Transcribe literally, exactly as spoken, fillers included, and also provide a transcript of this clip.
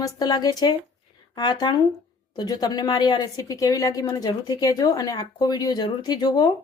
મસ્ત લાગે છે આ અથાણું. તો જો તમને મારી આ રેસીપી કેવી લાગી મને જરૂરથી કહેજો અને આખો વિડીયો જરૂરથી જોવો.